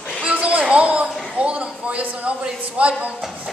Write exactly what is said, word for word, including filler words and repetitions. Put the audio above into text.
We was only holding, holding them for you so nobody'd swipe them.